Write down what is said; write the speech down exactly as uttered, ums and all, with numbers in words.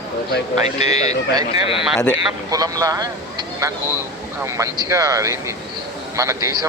అయితే అయితే అదే. నాకున్న పొలంలా నాకు ఒక మంచిగా అదేంది మన దేశం.